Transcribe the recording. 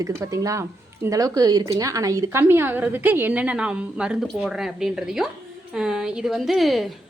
இருக்குது பார்த்தீங்களா, இந்த அளவுக்கு இருக்குங்க. ஆனால் இது கம்மியாகிறதுக்கு என்னென்ன நான் மருந்து போடுறேன் அப்படின்றதையும், இது வந்து.